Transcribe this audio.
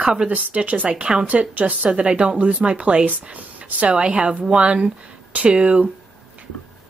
cover the stitch as I count it, just so that I don't lose my place. So I have 1, 2,